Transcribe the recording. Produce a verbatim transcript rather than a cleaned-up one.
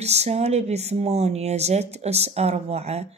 سالب ثمانية z أس أربعة.